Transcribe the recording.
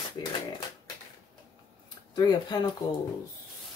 Spirit. Three of Pentacles.